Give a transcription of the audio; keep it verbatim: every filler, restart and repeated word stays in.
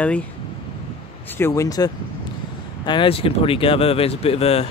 Still winter, and as you can probably gather, there's a bit of a